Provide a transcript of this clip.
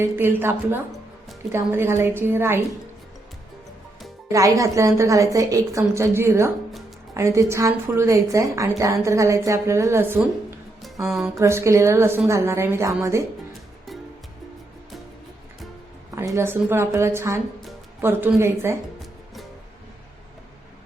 तेल तापलं की त्यामध्ये घालायची राई. राई घातल्यानंतर घालायचं आहे 1 चमचा जिरं आणि ते छान फुलू द्यायचं आहे. आणि त्यानंतर घालायचं आहे आपल्याला लसूण, क्रश केलेलं लसूण घालणार आहे मी त्यामध्ये. आणि लसूण पण आपल्याला छान परतून घ्यायचं आहे.